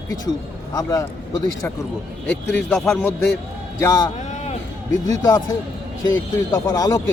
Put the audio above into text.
কিছু আমরা প্রতিষ্ঠা করব। 31 দফার মধ্যে যা বিধৃত আছে সেই 31 দফার আলোকে।